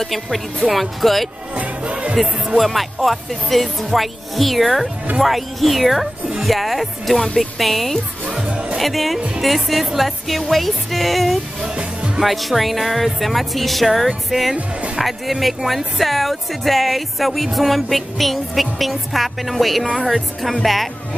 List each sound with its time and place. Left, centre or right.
0.0 s speech: centre
1.5 s music: right
2.1 s speech: centre